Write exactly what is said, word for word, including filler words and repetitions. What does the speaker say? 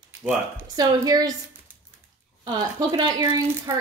What? So here's uh, polka dot earrings, heart.